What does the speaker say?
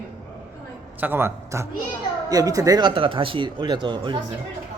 잠깐만. 다. 야, 밑에 내려갔다가 다시 올려도 올리면.